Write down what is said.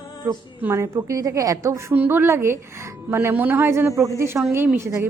মানে প্রকৃতিটাকে এত সুন্দর লাগে, মানে মনে হয় যেন প্রকৃতির সঙ্গেই মিশে থাকি।